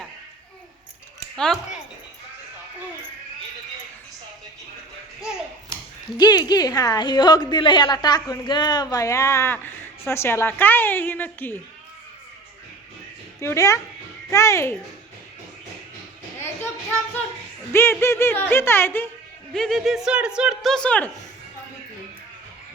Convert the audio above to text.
हो. घे घे. हा, ही होक दिलं ह्याला टाकून ग बाया सश्याला. काय आहे ही नक्की पिवड्या, काय आहे? दे दे दे, देत आहे, दे दे दे दे, सोड सोड, तू सोड.